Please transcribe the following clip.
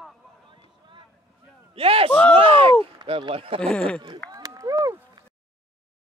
Yeah, swag! That like.